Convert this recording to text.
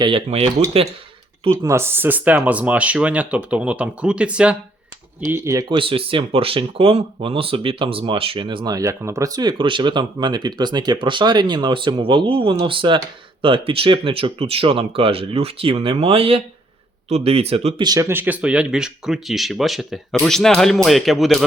Як має бути. Тут у нас система змащування, тобто воно там крутиться. І якось ось цим поршеньком воно собі там змащує. Не знаю, як воно працює. Коротше, ви там в мене підписники прошарені, на ось цьому валу воно все. Так, підшипничок тут що нам каже? Люфтів немає. Тут дивіться, тут підшипнички стоять більш крутіші, бачите? Ручне гальмо, яке буде.